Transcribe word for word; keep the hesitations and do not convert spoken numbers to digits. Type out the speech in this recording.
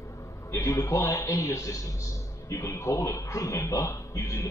If you require any assistance, you can call a crew member using the